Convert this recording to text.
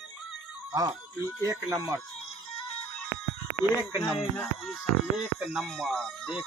हाँ, ई एक नंबर छै, एक नंबर, एक नंबर। देख।